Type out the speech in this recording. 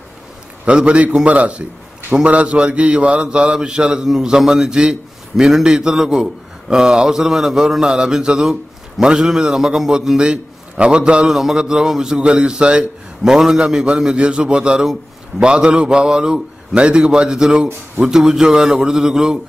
తదుపరి కుంభరాశి. కుంభరాశి వారికి ఈ వారం చాలా విషయాలకు సంబంధించి మీ నుండి ఇతరులకు అవసరమైన వివరణ లభించదు. మనుషుల మీద నమ్మకం పోతుంది. అబద్ధాలు, నమ్మకద్రోహం విసుగు కలిగిస్తాయి. మౌనంగా మీ పని మీరు చేసుకుపోతారు. బాధలు, భావాలు, నైతిక బాధ్యతలు, వృత్తి ఉద్యోగాల్లో ఒడిదుడుకులు.